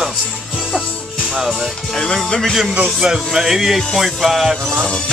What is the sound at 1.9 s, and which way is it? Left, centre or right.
Speech, centre.